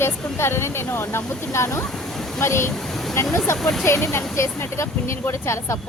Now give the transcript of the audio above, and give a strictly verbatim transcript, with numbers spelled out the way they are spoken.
చేసుకుంటారని నేను నమ్ముతున్నాను. మరి నన్ను సపోర్ట్ చేయండి, నన్ను చేసినట్టుగా పిన్నిని కూడా చాలా సపోర్ట్.